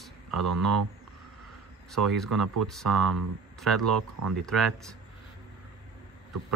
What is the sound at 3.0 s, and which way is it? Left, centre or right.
Speech, right.